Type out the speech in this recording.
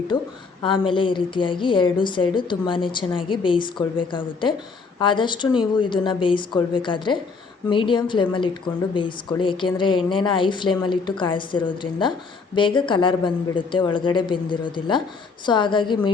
ಆಮೇಲೆ ಈ ರೀತಿಯಾಗಿ ಎರಡು ಸೈಡು ತುಂಬಾ ಚೆನ್ನಾಗಿ ಬೇಯಿಸ್ಕೊಳ್ಬೇಕಾಗುತ್ತೆ. ಆದಷ್ಟು ನೀವು ಇದನ್ನು ಬೇಯಿಸ್ಕೊಳ್ಬೇಕಾದ್ರೆ ಮೀಡಿಯಮ್ ಫ್ಲೇಮಲ್ಲಿ ಇಟ್ಕೊಂಡು ಬೇಯಿಸ್ಕೊಳ್ಳಿ. ಏಕೆಂದರೆ ಎಣ್ಣೆನ ಹೈ ಫ್ಲೇಮಲ್ಲಿ ಇಟ್ಟು ಕಾಯಿಸ್ತಿರೋದ್ರಿಂದ ಬೇಗ ಕಲರ್ ಬಂದುಬಿಡುತ್ತೆ, ಒಳಗಡೆ ಬೆಂದಿರೋದಿಲ್ಲ. ಸೊ ಹಾಗಾಗಿ.